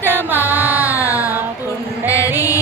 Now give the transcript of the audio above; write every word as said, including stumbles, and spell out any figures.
మా పుండరీ.